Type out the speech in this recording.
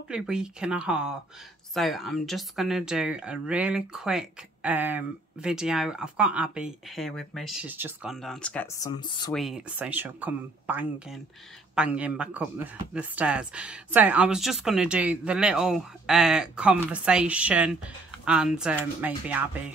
Probably week and a half. So I'm just going to do a really quick video. I've got Abby here with me. She's just gone down to get some sweets, so she'll come and banging back up the stairs. So I was just going to do the little conversation, and maybe Abby